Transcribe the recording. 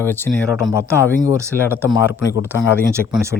வச்சு நீரோட்டம் பார்த்தோம். அவங்க ஒரு சில இடத்த மார்க் பண்ணி கொடுத்தாங்க. அதையும் செக் பண்ணி சொல்லி.